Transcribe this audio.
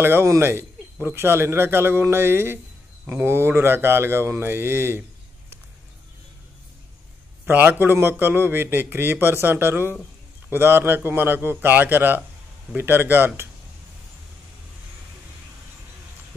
ఉన్నాయి. వృక్షాలు ఎన్ని రకాలుగా ఉన్నాయి? 3 రకాలుగా ఉన్నాయి. ప్రాకుడు మొక్కలు, వీటిని క్రీపర్స్ అంటారు. ఉదాహరణకు మనకు కాకెర, బిటర్ గార్డ్.